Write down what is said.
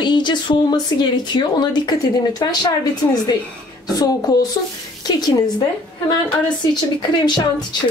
İyice soğuması gerekiyor. Ona dikkat edin lütfen. Şerbetiniz de soğuk olsun. Kekiniz de. Hemen arası için bir krem şanti.